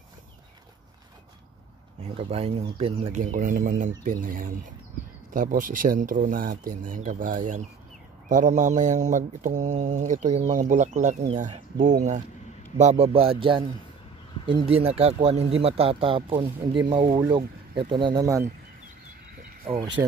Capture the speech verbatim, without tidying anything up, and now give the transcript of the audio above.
Ayan kabayan yung pin. Lagyan ko na naman ng pin. Ayan. Tapos isentro natin. Ayan kabayan. Para mamayang mag, itong, ito yung mga bulaklak niya, bunga, bababa dyan. Hindi nakakuan, hindi matatapon, hindi mahulog. Ito na naman. Oh,